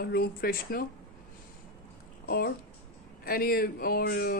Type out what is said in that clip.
Room freshener or any or.